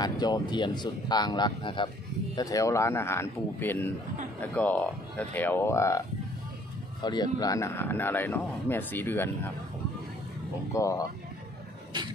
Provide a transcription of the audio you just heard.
าดจอมเทียนสุดทางรักนะครับแถวร้านอาหารปูเป็นแล้วก็แถว เขาเรียกร้านอาหารอะไรเนาะแม่สีเรือนครับ ผมก็